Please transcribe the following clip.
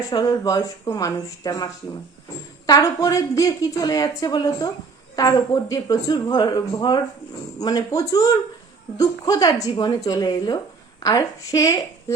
সরল বয়স্ক মানুষটা মাসিমা, তার উপরে দিয়ে কি চলে যাচ্ছে বলো তো? তার উপর দিয়ে প্রচুর ভর, ভর মানে প্রচুর দুঃখ তার জীবনে চলে এলো। আর সে